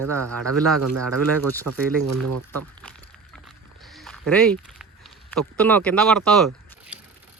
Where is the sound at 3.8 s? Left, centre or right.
Centre.